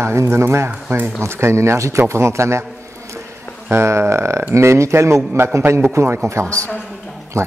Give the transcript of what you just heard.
Une de nos mères, oui. En tout cas une énergie qui représente la mer. Mais Michael m'accompagne beaucoup dans les conférences. Ouais.